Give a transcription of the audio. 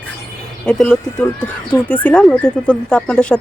এই তো লতি তুলতেছিলাম, লতি তুলতে তুলতে আপনাদের সাথে।